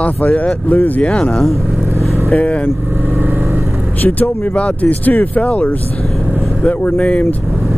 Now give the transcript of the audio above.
Lafayette, Louisiana, and she told me about these two fellers that were named